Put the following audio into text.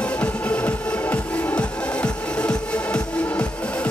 (no speech)